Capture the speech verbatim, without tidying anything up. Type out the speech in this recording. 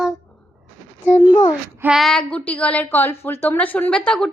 শুনবো। হ্যাঁ, গুটি গলের কল ফুল তোমরা শুনবে তো? গুটি।